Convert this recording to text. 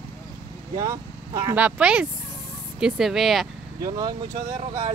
Ya. Va pues, que se vea. Yo no soy mucho de rogar.